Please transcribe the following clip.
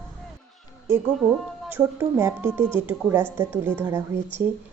এগোবো ছোট্ট ম্যাপটিতে যেটুকু রাস্তা তুলে ধরা হয়েছে।